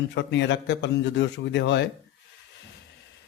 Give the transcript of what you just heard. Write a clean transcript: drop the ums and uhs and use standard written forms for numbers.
Screenshot নিয়ে রাখতে পারেন যদি অসুবিধে হয়।